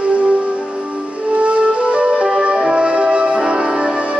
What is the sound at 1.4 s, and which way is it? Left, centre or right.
Music, right.